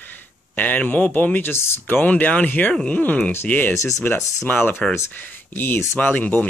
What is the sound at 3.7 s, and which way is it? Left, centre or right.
Speech, left.